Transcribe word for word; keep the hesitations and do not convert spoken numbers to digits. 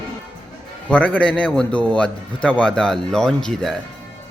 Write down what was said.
ಹೊರಗಡೆನೆ ಒಂದು ಅದ್ಭುತವಾದ ಲಾಂಜ್ ಇದೆ.